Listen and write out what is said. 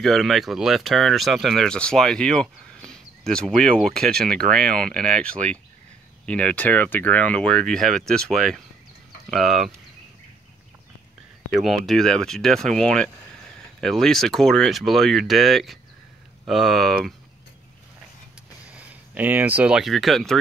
Go to make a left turn or something, there's a slight hill, this wheel will catch in the ground and actually, you know, tear up the ground to where if you have it this way, it won't do that. But you definitely want it at least a quarter inch below your deck. And so like if you're cutting 3